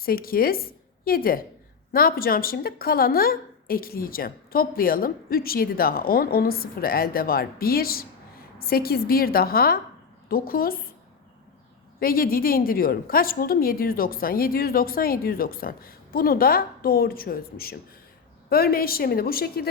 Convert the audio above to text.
8, 7. Ne yapacağım şimdi? Kalanı ekleyeceğim. Toplayalım. 3, 7 daha 10. 10'un 0'ı elde var 1. 8, 1 daha 9. Ve 7'yi de indiriyorum. Kaç buldum? 790. 790, 790. Bunu da doğru çözmüşüm. Bölme işlemini bu şekilde.